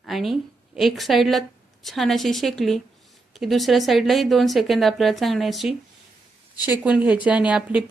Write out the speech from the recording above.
आणि एक साईडला छान अशी शेकली की दुसऱ्या साईडलाही 2 सेकंद आपल्याला चांगली अशी शेकून घ्यायची आणि आपली.